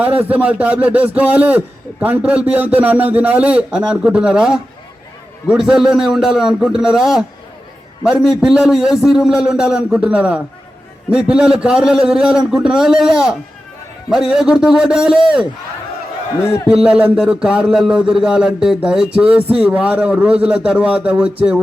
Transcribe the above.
Paracetamol tablet వేసుకోవాలి, control బియ్యంతో అన్నం తినాలి అని అనుకుంటున్నారా? గుడిసెల్లోనే ఉండాలని అనుకుంటున్నారా? మరి మీ పిల్లలు ఏసీ రూమ్లలో ఉండాలనుకుంటున్నారా? మీ పిల్లలు కార్లలో తిరగాలనుకుంటున్నారా లేదా? మరి ఏ గుర్తు కొట్టాలి? మీ పిల్లలందరూ కార్లలో తిరగాలంటే దయచేసి వారం రోజుల తర్వాత వచ్చే.